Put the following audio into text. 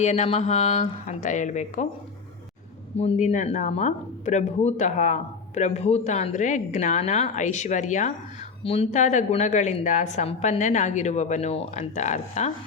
ನಮಃ ಅಂತ ಹೇಳಬೇಕು. ಮುಂದಿನ ನಾಮ ಪ್ರಭೂತಃ. ಪ್ರಭೂತ ಅಂದರೆ ಜ್ಞಾನ, ಐಶ್ವರ್ಯ ಮುಂತಾದ ಗುಣಗಳಿಂದ ಸಂಪನ್ನನಾಗಿರುವವನು ಅಂತ ಅರ್ಥ.